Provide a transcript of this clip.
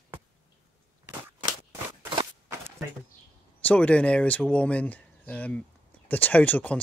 So what we're doing here is we're warming the total quantity.